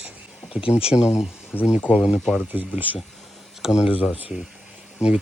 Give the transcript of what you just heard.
Таким чином ви ніколи не паритесь більше з каналізацією. Не.